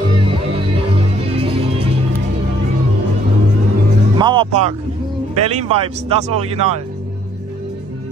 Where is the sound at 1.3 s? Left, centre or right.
Centre.